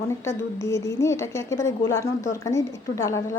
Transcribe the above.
অনেকটা দুধ দিয়ে দিইনি, এটাকে একেবারে গোলানোর দরকার নেই, একটু ডালা ডালা।